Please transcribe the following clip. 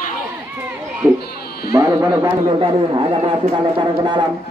Kembali pada Bang tadi hanya menghasilkan lemparan ke dalam.